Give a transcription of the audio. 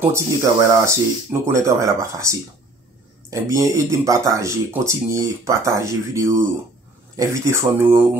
Kontinye travay la, paske nou konnen travay la pa fasil. Ebyen, ede m pataje, kontinye pataje videyo yo. Envite fanmi w.